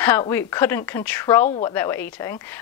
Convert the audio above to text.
We couldn't control what they were eating.